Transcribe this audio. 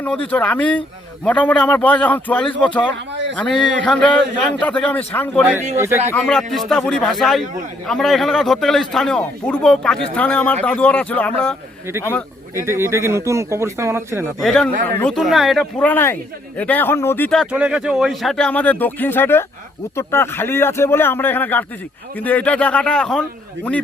নদী চর। আমি মোটামুটি আমার বয়স এখন 44 বছর। আমি এখানে ল্যাংটা থেকে আমি স্নান করি। আমরা তিস্তাপুরি ভাষায় আমরা এখানকার ধরতে গেলে স্থানীয়, পূর্ব পাকিস্তানে আমার দাদুয়ারা ছিল। আমরা এটা কি নতুন কবরস্থান বানাচ্ছিলেন আপনারা? এটা নতুন না, এটা পুরানাই। এটা এখন নদীটা চলে গেছে ওই সাইডে, আমাদের দক্ষিণ সাইডে, উত্তরটা খালি আছে বলে আমরা এখানে গাড়তেছি। কিন্তু এটা জায়গাটা এখন উনি।